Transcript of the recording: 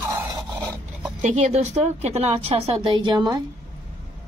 देखिए दोस्तों कितना अच्छा सा दही जमा है।